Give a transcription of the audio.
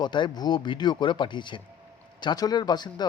কথায় ভুয়ো ভিডিও করে পাঠিয়েছেন। চাঁচলের বাসিন্দা।